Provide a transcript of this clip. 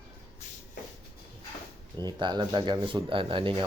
Ngita lang taga ni sudan ani nga.